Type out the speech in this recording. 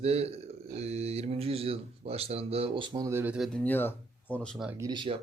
20. Yüzyıl başlarında Osmanlı Devleti ve Dünya konusuna giriş yaptık.